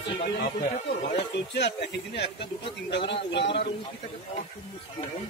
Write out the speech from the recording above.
বাজার চলছে আর এক দিনে একটা দুটা তিনটা করে প্রোগ্রাম। অঙ্কিতাকে পাওয়া খুব মুশকিল।